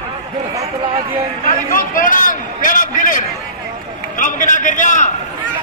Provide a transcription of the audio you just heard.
Satu lagi yang Sekaligus pemenang Piala Gilir. Kalau mungkin akhirnya.